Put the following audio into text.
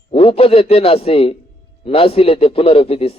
उपजे ते नासे, नासिले ते पुनरपि दिसे.